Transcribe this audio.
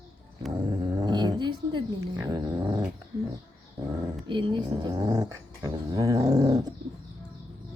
ఏం చేసింది అది నిన్ను? ఏం చేసింది చెప్పు.